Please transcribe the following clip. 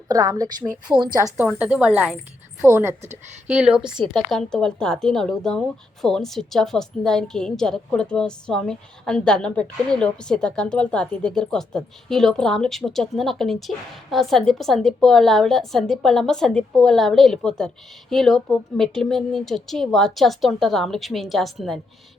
Ramalakshmi phone చేస్తూ ఉంటుంది వాళ్ళ ఆయనకి, ఫోన్ ఎత్తడు. ఈలోపు సీతాకాంత్ వాళ్ళ తాతయ్యని అడుగుదాము, phone switch off వస్తుంది, ఆయనకి ఏం జరగకూడదు స్వామి అని దండం పెట్టుకుని ఈ లోపు సీతాకాంత్ వాళ్ళ తాతయ్య దగ్గరకు వస్తుంది. ఈ లోపు రామలక్ష్మి వచ్చేస్తుందని అక్కడి నుంచి సందీప్ వాళ్ళ ఆవిడ, సందీప్ వాళ్ళమ్మ, సందీప్ వాళ్ళ ఆవిడ వెళ్ళిపోతారు. ఈ లోపు మెట్ల మీద నుంచి వచ్చి వాచ్ చేస్తూ ఉంటారు రామలక్ష్మి ఏం చేస్తుందని.